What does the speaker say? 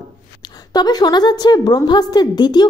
তবে শোনা যাচ্ছে ব্রহ্মাস্ত্রের দ্বিতীয়